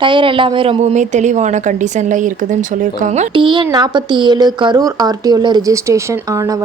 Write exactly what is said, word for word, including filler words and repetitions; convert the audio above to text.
Tyre எல்லாமே ரொம்பவுமே தெளிவான கண்டிஷனில் இருக்குதுன்னு சொல்லியிருக்காங்க. டிஎன் நாற்பத்தி ஏழு கரூர் ஆர்டிஓவில் ரிஜிஸ்ட்ரேஷன் ஆன.